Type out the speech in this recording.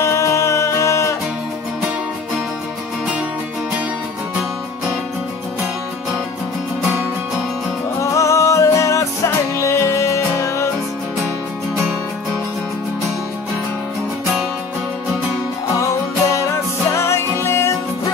Oh, let our silence, oh, let our silence.